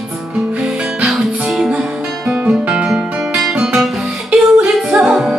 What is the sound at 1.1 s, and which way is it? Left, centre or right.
Music, centre.